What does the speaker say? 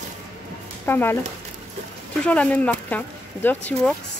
Pas mal. Toujours la même marque, hein. Dirty Works.